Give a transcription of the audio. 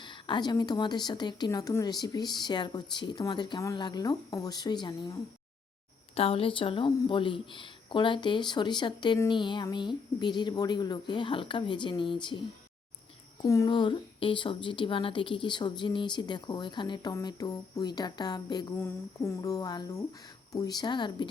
আজ আমি তোমাদের সাথে একটি নতুন রেসিপি শেয়ার করছি। তোমাদের কেমন লাগলো অবশ্যই জানিও। তাহলে চলো বলি। কড়াইতে সরিষার তেল নিয়ে আমি বিড়ির বড়িগুলোকে হালকা ভেজে নিয়েছি। কুমড়োর এই সবজিটি বানাতে কী কী সবজি নিয়েছি দেখো, এখানে টমেটো, পুঁই ডাঁটা, বেগুন, কুমড়ো, আলু, পুঁই শাক আর বিড়ি।